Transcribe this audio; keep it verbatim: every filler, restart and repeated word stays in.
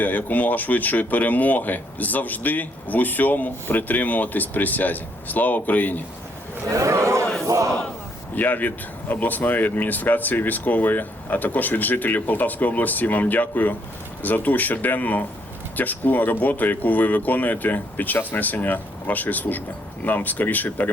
Якомога швидшої перемоги, завжди в усьому притримуватись присязі. Слава Україні! Я від обласної адміністрації військової, а також від жителів Полтавської області вам дякую за ту щоденну тяжку роботу, яку ви виконуєте під час несення вашої служби. Нам скоріше перемоги.